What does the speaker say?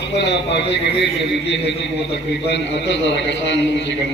خپله پارټۍ کې ډېر نږدې هلو تقریبا 8000 کسان مونږ چې کوم.